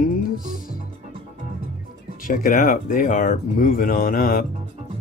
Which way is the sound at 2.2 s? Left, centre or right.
Left.